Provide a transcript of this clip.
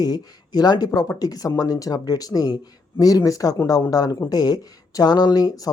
ఇలాంటి ప్రాపర్టీకి సంబంధించిన అప్డేట్స్ని మీరు మిస్ కాకుండా ఉండాలనుకుంటే ఛానల్ని.